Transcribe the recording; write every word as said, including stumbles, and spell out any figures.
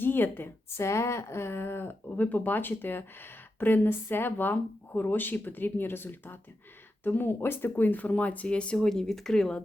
Діяти. Це, ви побачите, принесе вам хороші і потрібні результати. Тому ось таку інформацію я сьогодні відкрила.